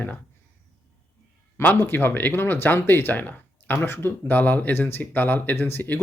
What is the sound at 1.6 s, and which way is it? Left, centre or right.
Speech, left.